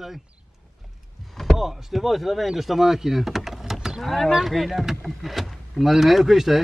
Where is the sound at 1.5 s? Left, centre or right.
Centre.